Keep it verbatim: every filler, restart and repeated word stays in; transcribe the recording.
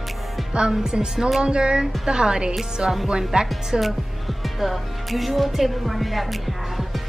Um, since it's no longer the holidays, so I'm going back to the usual table runner that we have.